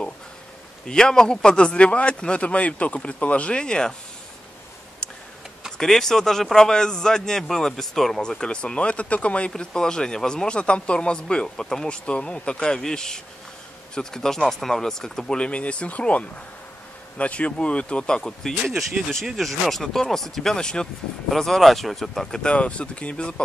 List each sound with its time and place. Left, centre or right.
0.8 s a man's voice: centre
5.0 s tick-tock: centre
5.8 s a man's voice: centre
9.5 s a man's voice: centre
19.2 s a man's voice: centre